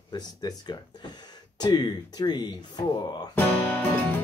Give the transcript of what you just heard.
Let's go. 2, 3, 4.